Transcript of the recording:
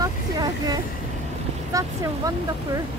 Such a wonderful.